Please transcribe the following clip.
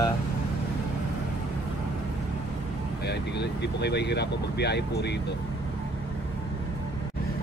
Kaya hindi po kayo mahihirapan magbiyahe po rito.